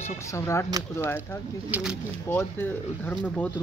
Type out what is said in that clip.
अशोक सम्राट ने खुदवाया था, क्योंकि उनकी बौद्ध धर्म में बहुत।